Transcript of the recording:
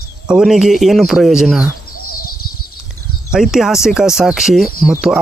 ಅವನಿಗೆ ಏನು ಪ್ರಯೋಜನ? ಐತಿಹಾಸಿಕ ಸಾಕ್ಷಿ ಮತ್ತು.